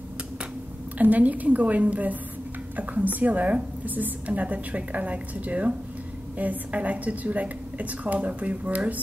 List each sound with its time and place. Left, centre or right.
0.9 s a woman's voice: right